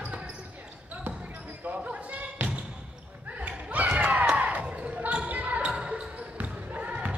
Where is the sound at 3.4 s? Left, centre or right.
Right.